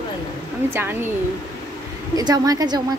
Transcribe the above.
আমি জানি। যাও মার কাছে যাও, মা।